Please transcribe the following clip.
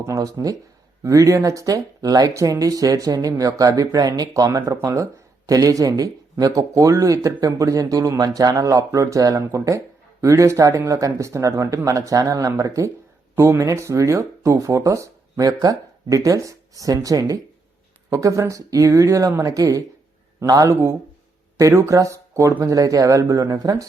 రూపంలో వస్తుంది. వీడియో నచ్చితే లైక్ చేయండి, షేర్ చేయండి, మీ యొక్క అభిప్రాయాన్ని కామెంట్ రూపంలో తెలియజేయండి. మీ యొక్క కోళ్ళు, ఇతర పెంపుడు జంతువులు మన ఛానల్లో అప్లోడ్ చేయాలనుకుంటే వీడియో స్టార్టింగ్లో కనిపిస్తున్నటువంటి మన ఛానల్ నెంబర్కి 2 minutes video, 2 photos, మీ యొక్క డీటెయిల్స్ సెండ్ చేయండి. ఓకే ఫ్రెండ్స్, ఈ వీడియోలో మనకి 4 పెరు క్రాస్ కోడిపుంజులు అయితే అవైలబుల్ ఉన్నాయి ఫ్రెండ్స్.